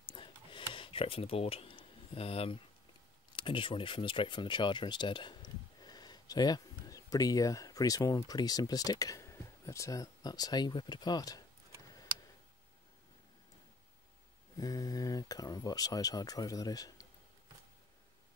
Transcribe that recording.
Straight from the board, and just run it straight from the charger instead. So yeah, pretty small and pretty simplistic, but that's how you whip it apart. Can't remember what size hard drive that is.